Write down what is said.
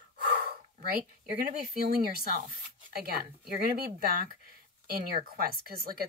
Right? You're going to be feeling yourself again. You're going to be back in your quest, because look at